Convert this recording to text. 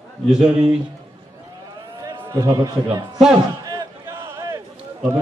Jeżeli PHP przegra. Start!